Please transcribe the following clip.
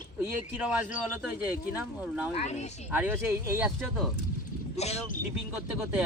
ইয়ে কিরম আসবে বলো তো, এই যে কি নাম ওর নামই বলে আরিয়সী, এই আসছো তো তুমি এরকম ডিপিং করতে করতে।